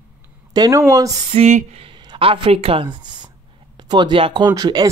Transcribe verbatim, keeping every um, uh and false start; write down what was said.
Dem no wan see Africans for their country.